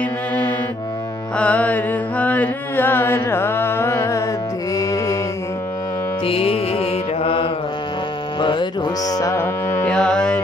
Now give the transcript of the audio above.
हर हर आराधे, तेरा भरोसा प्यार।